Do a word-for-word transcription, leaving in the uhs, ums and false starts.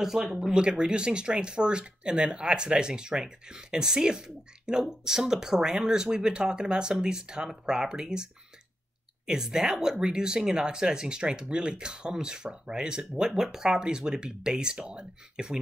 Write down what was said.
Let's look, look at reducing strength first and then oxidizing strength and see if, you know, some of the parameters we've been talking about, some of these atomic properties, is that what reducing and oxidizing strength really comes from, right? Is it what, what properties would it be based on if we